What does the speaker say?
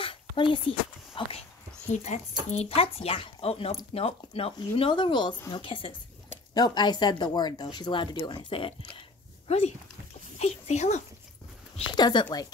What do you see? Okay. You need pets? You need pets? Yeah. Oh, nope, nope, nope. You know the rules. No kisses. Nope, I said the word, though. She's allowed to do it when I say it. Rosie, hey, say hello. She doesn't like